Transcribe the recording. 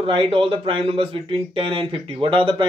Write all the prime numbers between 10 and 50. What are the prime